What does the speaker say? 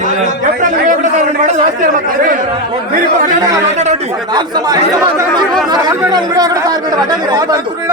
April 21 తారీఖు పడ్డది last year మాకు. మీరు ఇప్పుడు మాట్లాడండి. ఏప్రిల్ 21 తారీఖు పడ్డది రైతు బంధు.